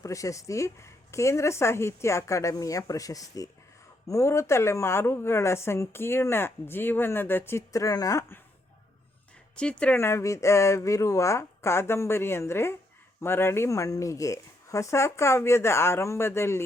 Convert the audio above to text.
ಪ್ರಶಸ್ತಿ, ಕೇಂದ್ರ ಸಾಹಿತ್ಯ ಅಕಾಡೆಮಿಯ ಪ್ರಶಸ್ತಿ. ಮೂರು ತಲೆಮಾರುಗಳ ಸಂಕೀರ್ಣ ಜೀವನದ ಚಿತ್ರಣವಿರುವ ಕಾದಂಬರಿ ಅಂದರೆ ಮರಳಿ ಮಣ್ಣಿಗೆ. ಹೊಸ ಕಾವ್ಯದ ಆರಂಭದಲ್ಲಿ.